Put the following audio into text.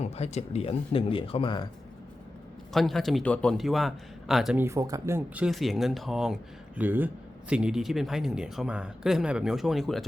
ไพ่7เหรียญ1เหรียญเข้ามา ค่อนข้างจะมีตัวตนที่ว่าอาจจะมีโฟกัสเรื่องชื่อเสียงเงินทอง หรือสิ่งดีๆที่เป็นไพ่หนึ่งเหรียญเข้ามา ก็เลยทำนายแบบนี้ว่าช่วงนี้คุณอาจจะ